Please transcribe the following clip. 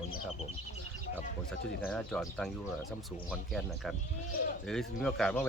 นะครับผม ครับบริษัทชุติการจราจรตั้งอยู่ซัมสูงขอนแก่นนะครับ หรือมีโอกาสมา